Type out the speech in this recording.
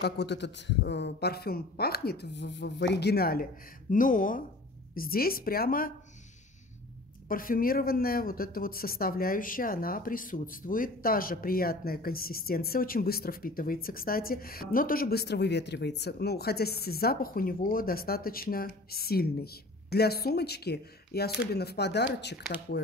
Как вот этот парфюм пахнет в оригинале, но здесь прямо парфюмированная вот эта вот составляющая, она присутствует. Та же приятная консистенция, очень быстро впитывается, кстати, но тоже быстро выветривается. Ну, хотя запах у него достаточно сильный. Для сумочки и особенно в подарочек такой.